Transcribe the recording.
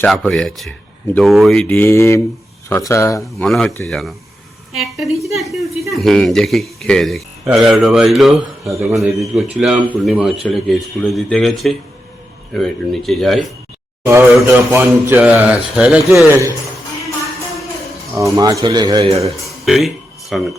চাপ হয়ে যাচ্ছে। দই, ডিম, শসা মনে হচ্ছে যেন। একটা দিয়েছি তো আজকে রুটিটা। দেখি খেয়ে দেখি। 11টা বাজলো, এতক্ষণ এডিট করছিলাম। পূর্ণিমা ছেলেকে স্কুলে দিতে গেছে, এবার একটু নিচে যাই। 12:50 হয়ে গেছে। ও, মা ছেলে হয়ে যাবে। এই স্নান।